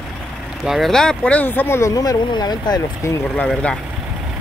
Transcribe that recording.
La verdad, por eso somos los número uno en la venta de los Kenworth, la verdad.